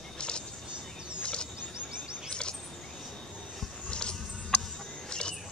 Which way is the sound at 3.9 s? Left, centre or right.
Left.